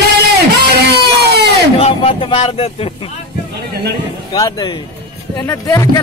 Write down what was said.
मत मार दे तू। का दे एने देख के।